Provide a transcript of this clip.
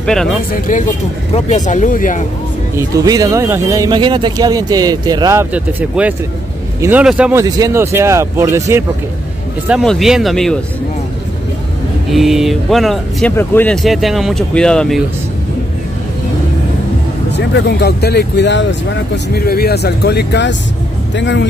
Espera, ¿no? Pones en riesgo tu propia salud ya. Y tu vida, ¿no? Imagínate que alguien te rapte o te secuestre. Y no lo estamos diciendo, o sea, por decir, porque estamos viendo, amigos. No. Y bueno, siempre cuídense, tengan mucho cuidado, amigos. Siempre con cautela y cuidado. Si van a consumir bebidas alcohólicas, tengan un